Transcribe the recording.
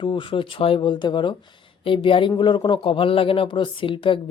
206 বলতে পারো। এই বিয়ারিংগুলোর কোনো কভার লাগে না, পুরো সিলপ্যাক।